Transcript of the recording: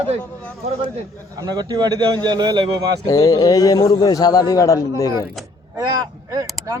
আপনাকে টিবাড়ি দেবেন যে লয়ে লাইব মাছ। এই যে মুরব্বী সাদা ডিবাটা দেখেন।